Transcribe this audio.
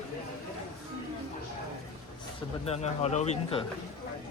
Sebenarnya Halloween ke?